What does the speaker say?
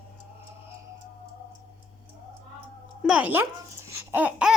Böyle. Evet.